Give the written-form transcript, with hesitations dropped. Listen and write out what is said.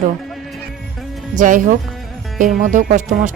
যাই হোক, এর মধ্যেও কষ্ট মষ্ট।